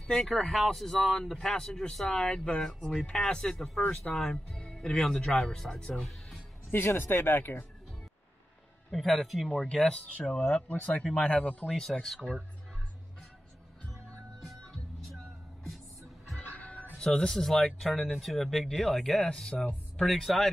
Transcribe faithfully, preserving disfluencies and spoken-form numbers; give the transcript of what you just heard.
I think her house is on the passenger side, but when we pass it the first time, it'll be on the driver's side. So he's gonna stay back here. We've had a few more guests show up. Looks like we might have a police escort. So this is like turning into a big deal, I guess. So pretty exciting.